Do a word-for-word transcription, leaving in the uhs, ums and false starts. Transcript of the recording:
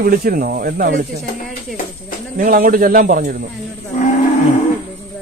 വിളിച്ചിരുന്നോ? എന്നാ വിളിച്ചത്? ശനിയാഴ്ച വിളിച്ചത്. നിങ്ങൾ അങ്ങോട്ട് ചെല്ലാൻ പറഞ്ഞിരുന്നു. എന്നോട് പറഞ്ഞു.